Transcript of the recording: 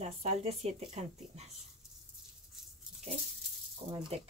La sal de 7 cantinas. ¿Okay? Con el